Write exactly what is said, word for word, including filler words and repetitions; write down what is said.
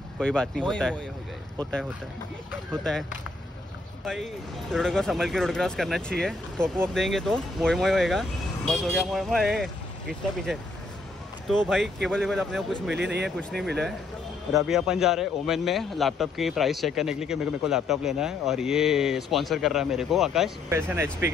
कोई बात नहीं, होता है। मोए मोए हो गए। होता है, होता है, होता है। भाई, रोड को संभल के रोड क्रॉस करना चाहिए। ठोक वोक देंगे तो मोए मोए होएगा। बस हो गया मोए मोए, किसका पीछे। तो भाई, केबल वेबल अपने को कुछ मिली नहीं है, कुछ नहीं मिला है। और अभी अपन जा रहे हैं ओमेन में लैपटॉप की प्राइस चेक करने के लिए कि मेरे को मेरे को लैपटॉप लेना है और ये स्पॉन्सर कर रहा है मेरे को आकाश। पैसे एच पी।